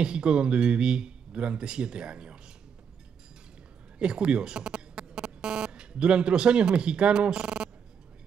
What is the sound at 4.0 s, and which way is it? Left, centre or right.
Speech, centre.